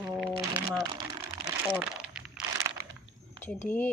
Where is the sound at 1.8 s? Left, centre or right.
Centre.